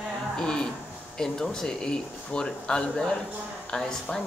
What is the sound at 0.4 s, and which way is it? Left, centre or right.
Speech, centre.